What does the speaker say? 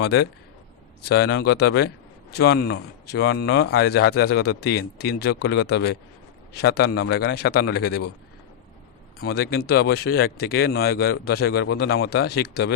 আমাদের 6 নং কত হবে? 54, 54। আর এই যে হাতে আছে কত? 3, 3 যোগ করলে কত হবে? 57। আমরা এখানে 57 লিখে দেব। আমাদের কিন্তু অবশ্যই 1 থেকে 9 ঘর 10-এর ঘর পর্যন্ত নামতা শিখতে হবে।